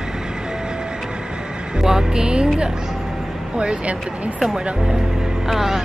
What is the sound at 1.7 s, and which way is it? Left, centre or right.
Music, right.